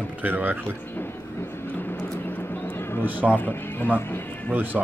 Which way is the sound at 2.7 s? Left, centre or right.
Left.